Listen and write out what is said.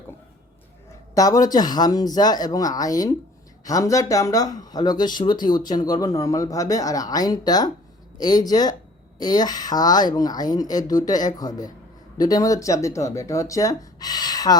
তারপর হচ্ছে হামজা এবং আইন। হামজাটা আমরা হলকের শুরু থেকে উচ্চারণ করবো নর্মালভাবে, আর আইনটা এই যে এ হা এবং আইন এ দুটো এক হবে, দুটোর মধ্যে চাপ দিতে হবে। এটা হচ্ছে হা।